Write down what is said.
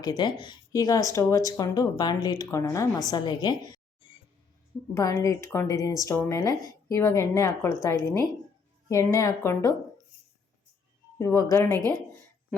ಆಗಿದೆ. ಈಗ ಸ್ಟವ್ ಹಚ್ಕೊಂಡು ಬಾಣಲಿ ಇಟ್ಕೊಳ್ಳೋಣ ಮಸಾಲೆಗೆ. ಬಾಣಲಿ ಇಟ್ಕೊಂಡಿದ್ದೀನಿ ಸ್ಟವ್ ಮೇಲೆ. ಇವಾಗ ಎಣ್ಣೆ ಹಾಕ್ಕೊಳ್ತಾ ಇದ್ದೀನಿ. ಎಣ್ಣೆ ಹಾಕ್ಕೊಂಡು ಒಗ್ಗರಣೆಗೆ.